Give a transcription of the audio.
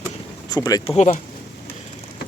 Фу, блядь, погода.